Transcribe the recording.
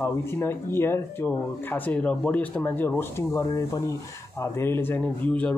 Within a year त्यो खासै। र बढी जस्तो मान्छे रोस्टिङ गरेर पनि धेरैले चाहिँ नि भ्युजहरू।